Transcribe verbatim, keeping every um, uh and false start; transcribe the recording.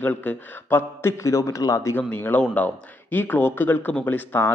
ൾക്ക് പത്ത് കിലോമീറ്ററിലധികം നീളമുണ്ടാവും. ഈ ക്ലോക്കുകൾക്ക് മുകളിൽ സ്ഥാ.